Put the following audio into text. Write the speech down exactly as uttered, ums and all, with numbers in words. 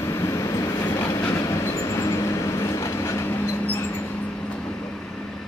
(no speech)